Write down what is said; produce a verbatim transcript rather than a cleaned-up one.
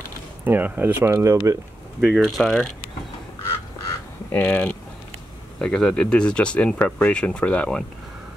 You know, I just want a little bit bigger tire, and like I said, this is just in preparation for that one.